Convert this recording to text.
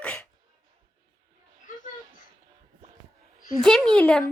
Evet. Yemeyelim.